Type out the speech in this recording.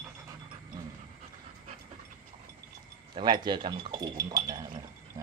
แต่แรกเจอกันขู่ผมก่อนนะฮะ